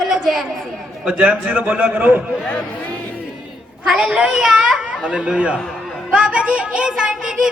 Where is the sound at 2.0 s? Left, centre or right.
Right.